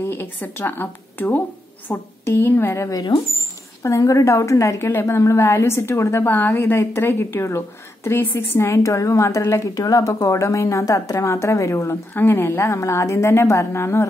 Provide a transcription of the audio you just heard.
Etcetera up to 14 വരെ വരും. അപ്പോൾ നിങ്ങൾക്കൊരു ഡൗട്ട് ഉണ്ടായിരിക്കും അല്ലേ? അപ്പോൾ നമ്മൾ വാല്യൂസ് ഇട്ട് കൊടുത്തപ്പോൾ ആകെ ഇതാ ഇത്രേ കിട്ടിയുള്ളൂ, 3, 6, 9, 12 മാത്രമല്ല കിട്ടിയുള്ളൂ. അപ്പോൾ കോഡൊമൈനകത്ത് അത്ര മാത്രമേ വരുള്ളൂ. അങ്ങനെയല്ല, നമ്മൾ ആദ്യം തന്നെ പറഞ്ഞാണ്.